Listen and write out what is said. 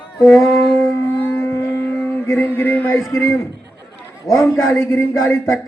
Om cream cream ice cream. Om Kali cream Kali.